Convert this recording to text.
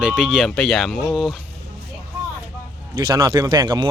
ได้ไปเยี่ยมไปยามโอ้ อยู่สาวน้อยเพชรบ้านแพงกับม่